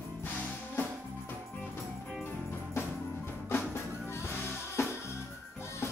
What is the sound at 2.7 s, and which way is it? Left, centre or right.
Music, left.